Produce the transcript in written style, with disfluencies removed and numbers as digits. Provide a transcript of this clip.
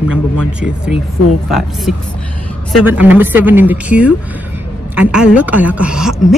Number 1, 2, 3, 4, 5, 6, 7. I'm number 7 in the queue, and I look like a hot mess.